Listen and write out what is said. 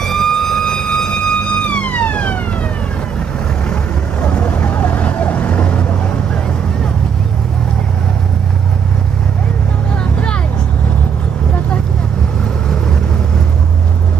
Ele tava lá atrás. Já tá aqui.